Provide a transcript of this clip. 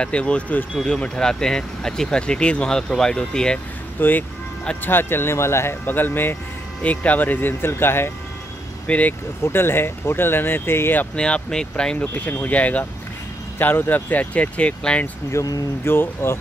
आते हैं वो उसको स्टूडियो में ठहराते हैं, अच्छी फैसिलिटीज़ वहाँ पर प्रोवाइड होती है, तो एक अच्छा चलने वाला है। बगल में एक टावर रेजिडेंशियल का है, फिर एक होटल है। होटल रहने से ये अपने आप में एक प्राइम लोकेशन हो जाएगा। चारों तरफ से अच्छे अच्छे क्लाइंट्स जो।